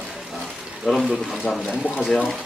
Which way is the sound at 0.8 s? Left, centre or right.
Centre.